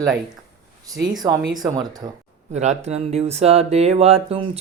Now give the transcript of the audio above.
Like. Shri Swami Samarth. रात्रंदिवसा देवा तुमची.